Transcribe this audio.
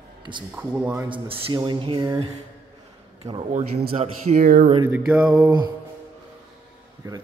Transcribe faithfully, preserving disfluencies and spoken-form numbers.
Get some cool lines in the ceiling here. Got our origins out here ready to go. We got a